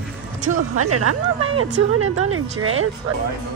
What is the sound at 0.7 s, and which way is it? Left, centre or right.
A woman's voice, right.